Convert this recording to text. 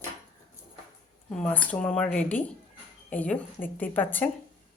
Mushroom আমার ready, এই যে দেখতেই পাচ্ছেন।